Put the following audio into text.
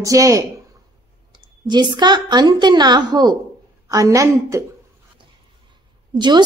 अजय, जिसका अंत ना हो, अनंत। जो।